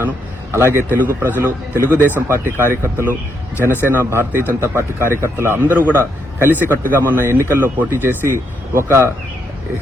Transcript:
అలాగే తెలుగు ప్రజలు, తెలుగుదేశం పార్టీ కార్యకర్తలు, జనసేన, భారతీయ జనతా పార్టీ కార్యకర్తలు అందరూ కూడా కలిసికట్టుగా మొన్న ఎన్నికల్లో పోటీ చేసి ఒక